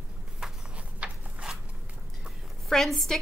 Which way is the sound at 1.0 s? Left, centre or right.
Right.